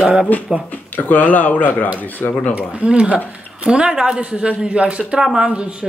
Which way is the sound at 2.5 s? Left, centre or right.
Right.